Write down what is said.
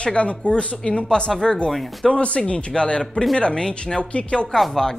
Chegar no curso e não passar vergonha. Então é o seguinte, galera, primeiramente, né, o que que é o CAVAG?